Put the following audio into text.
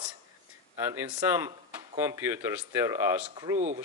And in some computers there are screws.